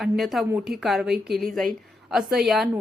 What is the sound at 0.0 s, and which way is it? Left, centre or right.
A woman's voice, centre.